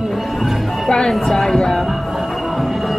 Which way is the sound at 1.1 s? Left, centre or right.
Centre.